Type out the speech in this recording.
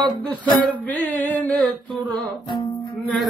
Di ser bînê tu ra.